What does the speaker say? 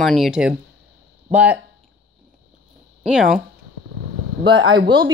On YouTube. But, you know, but I will be.